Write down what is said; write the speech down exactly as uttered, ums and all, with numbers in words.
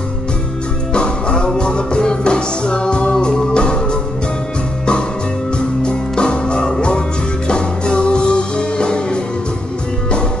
I want a perfect soul. I want you to know this.